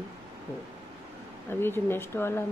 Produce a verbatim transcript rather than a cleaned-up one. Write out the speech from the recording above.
Four. अब ये जो नेक्स्ट वाला।